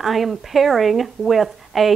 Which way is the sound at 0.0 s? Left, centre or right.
Centre.